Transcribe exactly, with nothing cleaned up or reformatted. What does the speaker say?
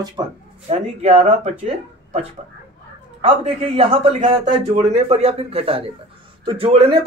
पचपन, यानी ग्यारह पचे पचपन। अब देखिए यहाँ पर लिखा जाता है जोड़ने पर या फिर घटाने पर, तो जोड़ने।